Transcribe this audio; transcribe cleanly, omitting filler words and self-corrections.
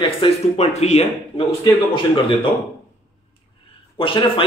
Exercise 2.3 है, मैं उसके एक दो क्वेश्चन कर देता हूं। क्वेश्चन है, find